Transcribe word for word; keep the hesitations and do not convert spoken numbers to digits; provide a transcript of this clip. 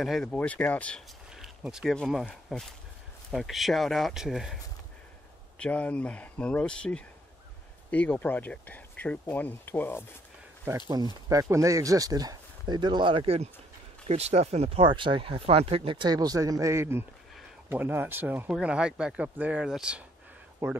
And hey, the Boy Scouts, let's give them a, a, a shout out to John Morosi, Eagle Project, Troop one twelve. Back when back when they existed, they did a lot of good good stuff in the parks. I, I find picnic tables they made and whatnot. So we're gonna hike back up there. That's where the